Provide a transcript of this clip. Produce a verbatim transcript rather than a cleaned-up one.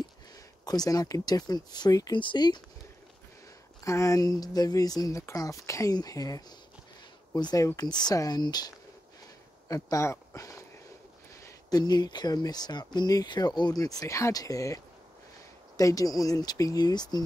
because they're like a different frequency. And the reason the craft came here was they were concerned about the nuclear missile, the nuclear ordnance they had here. They didn't want them to be used in